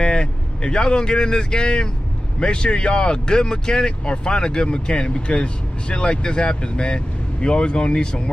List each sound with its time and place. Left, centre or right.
0.0 s speech: left